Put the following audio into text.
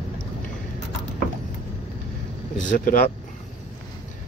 Zip it up.